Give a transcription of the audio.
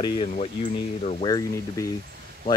And what you need or where you need to be.